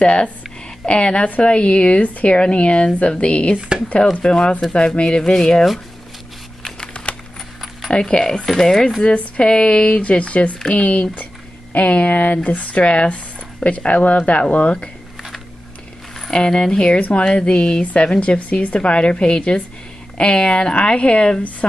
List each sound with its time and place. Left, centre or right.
0.0 s a woman's voice: left
3.5 s speech: right
4.1 s a woman's voice: left
7.9 s speech: left
9.0 s a woman's voice: left
16.3 s a woman's voice: left
17.9 s a woman's voice: left
18.4 s a woman's voice: left